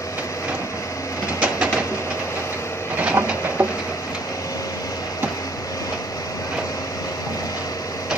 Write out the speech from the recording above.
(no speech)